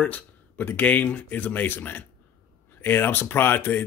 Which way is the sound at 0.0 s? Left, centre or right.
Left.